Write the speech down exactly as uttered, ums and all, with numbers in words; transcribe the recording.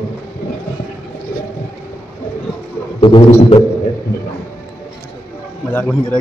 तो दो। मजाक बन।